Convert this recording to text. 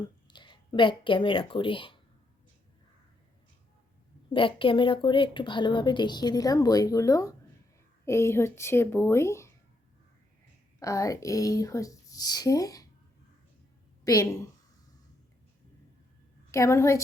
Back camera করে একটু ভালোভাবে দেখিয়ে দিলাম বইগুলো। এই হচ্ছে বই আর এই হচ্ছে পেন। কেমন হয়েছে?